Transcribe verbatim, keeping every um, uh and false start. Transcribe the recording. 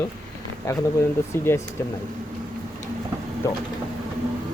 এখনও পর্যন্ত CDI system নাই। তো।